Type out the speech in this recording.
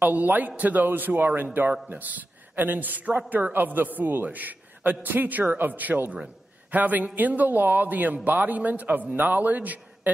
A light to those who are in darkness, an instructor of the foolish, a teacher of children, having in the law the embodiment of knowledge.